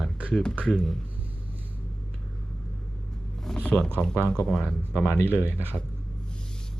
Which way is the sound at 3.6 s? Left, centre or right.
Left.